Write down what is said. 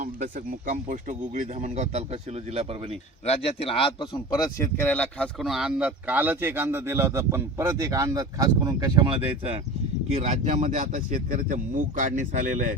अभ्यासक, मुक्काम पोस्ट गुगळी, धामणगाव, तालुका सेलू, जिल्हा परभणी. राज्यातील आजपासून परत शेतकऱ्याला खास करून अंदाज, कालच एक अंदाज दिला होता, पण परत एक अंदाज खास करून कशामुळे द्यायचा की राज्यामध्ये आता शेतकऱ्याचे मूग काढणीस आलेलं आहे.